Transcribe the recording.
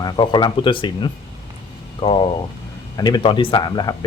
มาก็คอลัมน์พุทธศิลป์ ก็ อันนี้เป็นตอนที่ 3 แล้วครับ